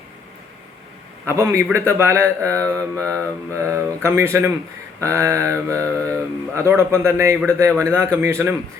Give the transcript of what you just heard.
അപ്പം ഇവിടുത്തെ ബാല കമ്മീഷനും അതോടൊപ്പം തന്നെ ഇവിടുത്തെ വനിതാ കമ്മീഷനും.